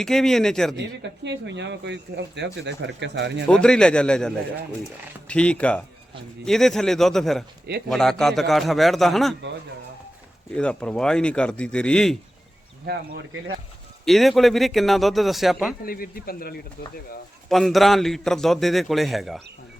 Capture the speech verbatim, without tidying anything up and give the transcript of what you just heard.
ਕੇ ਵੀ ਇੰਨੇ ਚਿਰ ਦੀ? ਇਹ ਵੀ ਇਕੱਠੀਆਂ ਹੀ ਸੂਈਆਂ ਵਾ, ਕੋਈ ਹਫਤੇ ਹਫਤੇ ਦਾ ਹੀ ਫਰਕ ਹੈ ਸਾਰੀਆਂ ਦਾ। ਉਧਰ ਹੀ ਲੈ ਜਾ, ਲੈ ਜਾ, ਲੈ ਜਾ, ਕੋਈ ਗੱਲ ਨੀ। ਠੀਕ ਆ। ਹਾਂਜੀ। ਇਹਦੇ ਥੱਲੇ ਦੁੱਧ ਫਿਰ? ਇਹ ਥੱਲੇ ਬੜਾ ਕੱਦ ਕਾਠਾ ਬੈਠਦਾ ਹਨਾ। ਬਹੁਤ ਜ਼ਿਆਦਾ। ਇਹਦਾ ਪਰਵਾਹ ਹੀ ਨਹੀਂ ਕਰਦੀ ਤੇਰੀ। ਲਿਆ ਮੋੜ ਕੇ ਲਿਆ। ਇਹਦੇ ਕੋਲੇ ਵੀਰੇ ਕਿੰਨਾ ਦੁੱਧ ਦੱਸਿਆ ਆਪਾਂ? ਇਹ ਥੱਲੇ ਵੀਰ ਜੀ ਪੰਦਰਾਂ ਲੀਟਰ ਦੁੱਧ ਹੈਗਾ। ਪੰਦਰਾਂ ਲੀਟਰ ਦੁੱਧ ਇਹਦੇ ਕੋਲੇ ਹੈਗਾ।